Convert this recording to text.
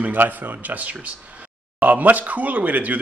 iPhone gestures. A much cooler way to do